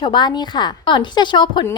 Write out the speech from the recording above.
ชาวบ้านนี่ค่ะ ก่อนที่จะโชว์ผล